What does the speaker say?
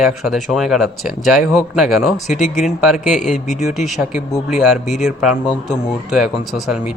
একসাথে সময় কাটাচ্ছেন। যাই হোক না কেন, সিটি গ্রিন পার্কে এই ভিডিওটি সাকিব বুবলি আর বীরের প্রাণবন্ত মুহূর্ত এখন সোশ্যাল।